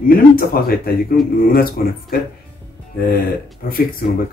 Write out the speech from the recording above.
ምንም ጥፋቱ አይታይም። እውነት ከሆነ ፍቅር perfect ነው። በቃ።